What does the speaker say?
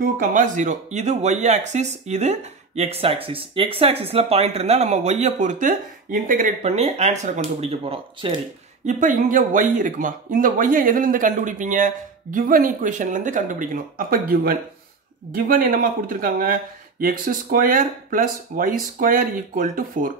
2, 0. இது Y axis, இது X axis. X ஆக்சிஸில் point இருந்தால் நம்ம ஒய்யை பொறுத்து இன்டெகிரேட் பண்ணி ஆன்சரை கண்டுபிடிக்க போகிறோம். சரி, இப்போ இங்கே ஒய் இருக்குமா? இந்த ஒய்யை எதுலேருந்து கண்டுபிடிப்பீங்க? கிவன் ஈக்குவேஷன்லேருந்து கண்டுபிடிக்கணும். அப்போ கிவன் என்னமா கொடுத்துருக்காங்க? X square plus y square equal to 4.